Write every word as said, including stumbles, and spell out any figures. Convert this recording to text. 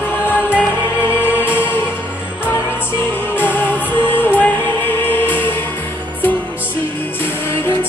泪，爱情的滋味，总是这样。